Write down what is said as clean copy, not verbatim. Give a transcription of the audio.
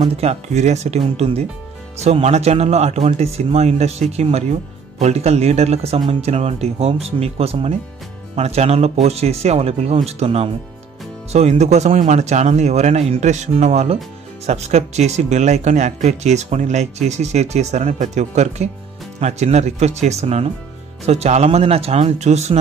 మందికి ఆ క్యూరియాసిటీ ఉంటుంది. సో మన ఛానల్లో అటువంటి సినిమా ఇండస్ట్రీకి మరియు పొలిటికల్ లీడర్లకు సంబంధించినటువంటి హోమ్స్ మీకోసమని మన ఛానల్లో పోస్ట్ చేసి అవైలబుల్గా ఉంచుతున్నాము. సో ఇందుకోసమని మన ఛానల్ని ఎవరైనా ఇంట్రెస్ట్ ఉన్న వాళ్ళు సబ్స్క్రైబ్ చేసి bell icon activate చేసుకొని లైక్ చేసి షేర్ చేస్తారని ప్రతి ఒక్కరికి నా చిన్న రిక్వెస్ట్ చేస్తున్నాను. సో చాలామంది నా ఛానల్ చూస్తున్నారు.